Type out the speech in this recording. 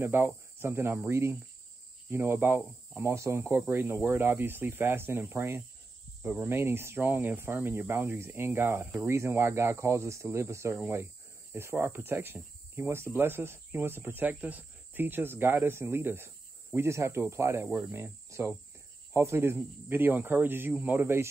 About something I'm reading, you know, about, I'm also incorporating the word, obviously fasting and praying, but remaining strong and firm in your boundaries in God. The reason why God calls us to live a certain way is for our protection. He wants to bless us. He wants to protect us, teach us, guide us, and lead us. We just have to apply that word, man. So hopefully this video encourages you, motivates